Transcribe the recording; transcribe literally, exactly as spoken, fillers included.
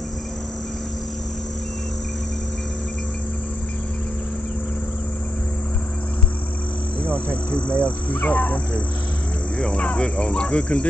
It's gonna take two males to keep up with them two. Yeah, yeah, on a good, on a good condition.